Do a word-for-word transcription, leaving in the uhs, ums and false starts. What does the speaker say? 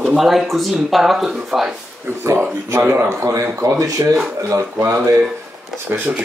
Ma l'hai così imparato che lo fai. È un codice. Ma allora è un codice al quale spesso ci